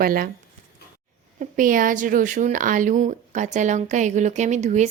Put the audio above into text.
পালা। পেঁয়াজ, রসুন, আলু, কাঁচা লঙ্কা এগুলোকে আমি ধুয়ে।